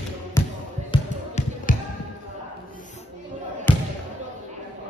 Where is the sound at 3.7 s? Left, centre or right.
Centre.